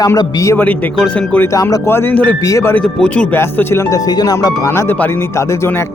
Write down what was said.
আমরা বিয়ে বাড়ির ডেকোরেশন করি। তা আমরা কদিন ধরে বিয়ে বাড়িতে প্রচুর ব্যস্ত ছিলাম, তা সেই জন্য আমরা বানাতে পারিনি। তাদের জন্য।